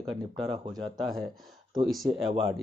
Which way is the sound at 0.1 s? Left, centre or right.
Centre.